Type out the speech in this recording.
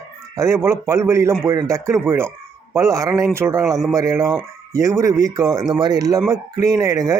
அதே போல் பல்வலியெலாம் போயிடும், டக்குன்னு போயிடும். பல் அரணைன்னு சொல்கிறாங்களே அந்த மாதிரி இடம், எவுரு வீக்கம், இந்த மாதிரி எல்லாமே க்ளீன் ஆகிடுங்க.